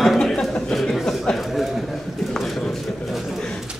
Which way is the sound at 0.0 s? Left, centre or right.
Centre.